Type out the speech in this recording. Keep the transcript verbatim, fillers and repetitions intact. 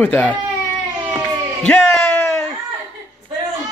With that. Yay! Yay!